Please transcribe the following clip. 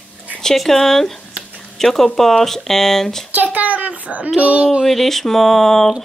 Chicken, Choco Puffs and chicken for me. Two really small.